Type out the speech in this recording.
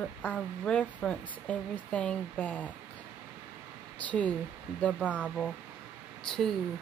I reference everything back to the Bible, to